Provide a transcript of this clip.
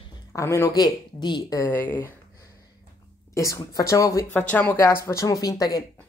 A meno che di facciamo finta che.